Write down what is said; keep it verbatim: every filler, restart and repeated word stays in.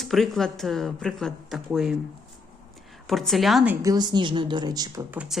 Приклад, приклад такої порцеляни, білосніжної, до речі, порцеляни.